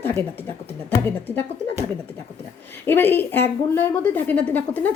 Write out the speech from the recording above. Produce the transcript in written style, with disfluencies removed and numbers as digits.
ধাগে নাতি নাকতিনা, ধাগে নাতি নাকতিনা, ধাগে নাতি নাকতিনা। এবার এই এক গুণলয়ের মধ্যে ধাগে নাতি নাকতিনা।